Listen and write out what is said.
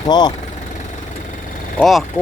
พอ พอ